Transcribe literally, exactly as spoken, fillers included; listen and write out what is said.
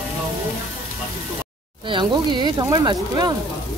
네, 양고기 정말 맛있고요.